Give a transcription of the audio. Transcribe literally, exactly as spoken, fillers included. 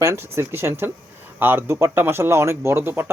Pant silky শ্যান্টেন, আর দুপাট্টা মাসাল্লাহ অনেক বড় দুপাট্টা।